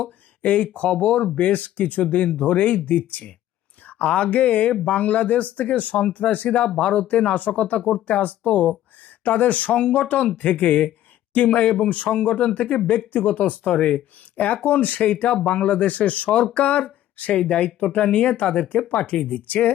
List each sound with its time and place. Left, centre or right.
0.0 s speech: left
6.7 s speech: left
15.9 s speech: left
18.9 s speech: left